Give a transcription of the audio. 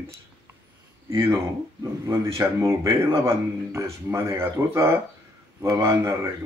I no, doncs l'han deixat molt bé, la van desmanegar tota, la van arreglar.